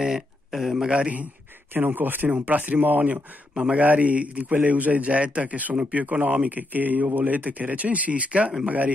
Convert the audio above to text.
Magari che non costino un patrimonio, ma magari di quelle usa e getta che sono più economiche, che io volete che recensisca, e magari.